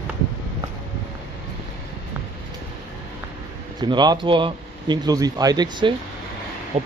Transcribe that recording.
Generator inklusive Eidechse. Ob